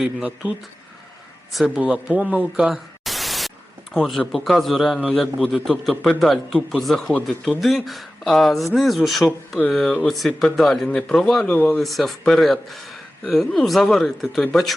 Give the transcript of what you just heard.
Потрібна тут. Це була помилка. Отже, показую реально, як буде. Тобто педаль тупо заходить туди, а знизу, щоб оці педалі не провалювалися вперед, ну, заварити той бачок.